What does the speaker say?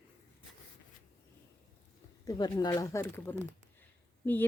இது பாருங்க, அழகாக இருக்குது பாருங்க. நீ.